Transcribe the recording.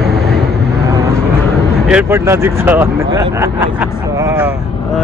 Airport नजिक छ।